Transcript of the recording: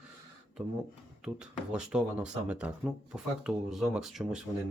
Тому тут влаштовано саме так. Ну, по факту, Zomax чомусь вони.